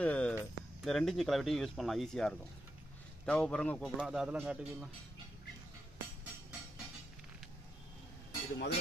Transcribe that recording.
இந்த 2 inch களைவெட்டியும் use பண்ணலாம், ஈஸியாக இருக்கும். தேவைப்படுறவங்க கூப்பிடலாம். அதெல்லாம் காட்டுக்கலாம். இது மதுரை.